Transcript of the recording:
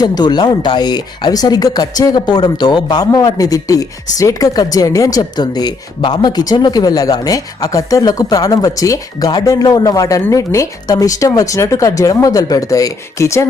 జంతువుల్లా ఉంటాయి. అవి సరిగ్గా కట్ చేయకపోవడంతో బామ్మ వాటిని తిట్టి స్ట్రేట్ గా కట్ చేయండి అని చెప్తుంది. బామ్మ కిచెన్ లోకి వెళ్ళగానే ఆ కత్తెరలకు ప్రాణం వచ్చి గార్డెన్ లో ఉన్న వాటన్నిటిని తమ ఇష్టం వచ్చినట్టు కట్ చేయడం మొదలు పెడతాయి. కిచెన్.